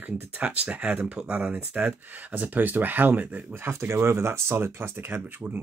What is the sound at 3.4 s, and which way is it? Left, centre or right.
Speech, right.